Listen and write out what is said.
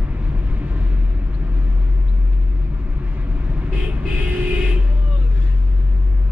(no speech)